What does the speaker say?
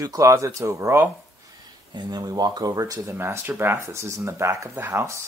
Two closets overall. And then we walk over to the master bath. This is in the back of the house.